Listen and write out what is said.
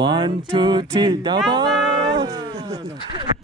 One, two, three, double.